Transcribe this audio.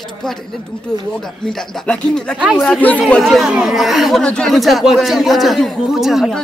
Tupate ndio tumtoe uoga. Mimi Lakini wewe hatuwezi kuachia. Unajua Ngoja, ngoja, ngoja.